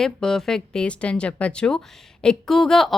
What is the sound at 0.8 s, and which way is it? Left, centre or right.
Speech, left.